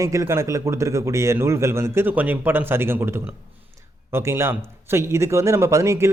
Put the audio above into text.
கீழ்கணக்கில் கொடுத்துருக்கக்கூடிய நூல்கள் வந்து இது கொஞ்சம் இம்பார்ட்டன்ஸ் அதிகம் கொடுத்துக்கணும். ஓகேங்களா? ஸோ இதுக்கு வந்து நம்ம 17 கீழ்.